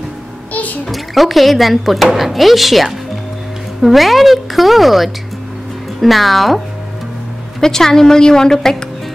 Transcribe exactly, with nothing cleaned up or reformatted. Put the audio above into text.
Asia. Okay, then put it on Asia. Very good. Now, which animal you want to pick?